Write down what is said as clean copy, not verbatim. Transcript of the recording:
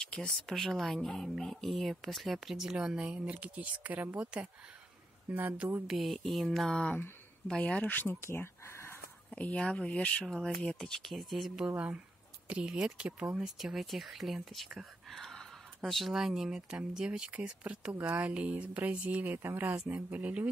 С пожеланиями. И после определенной энергетической работы на дубе и на боярышнике я вывешивала веточки. Здесь было 3 ветки полностью в этих ленточках. С желаниями там девочка из Португалии, из Бразилии, там разные были люди.